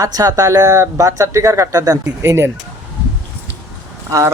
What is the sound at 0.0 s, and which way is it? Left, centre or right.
Speech, right.